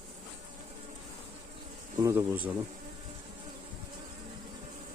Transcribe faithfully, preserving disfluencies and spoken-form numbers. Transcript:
Bunu da bozalım.